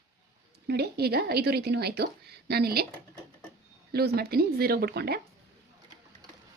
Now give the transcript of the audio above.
ನೋಡಿ, ಈಗ ಐದು ರೀತಿನೂ ಆಯಿತು. ನಾನಿಲ್ಲಿ ಲೂಸ್ ಮಾಡ್ತೀನಿ. ಝೀರೋ ಬಿಟ್ಕೊಂಡೆ.